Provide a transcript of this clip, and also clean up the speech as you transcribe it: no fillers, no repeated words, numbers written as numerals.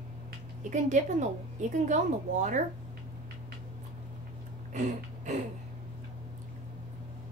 You can go in the water.